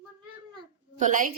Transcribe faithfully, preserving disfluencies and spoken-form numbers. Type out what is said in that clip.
So like.